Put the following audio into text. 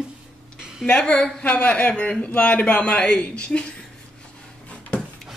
Never have I ever lied about my age.